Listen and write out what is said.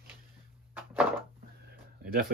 They definitely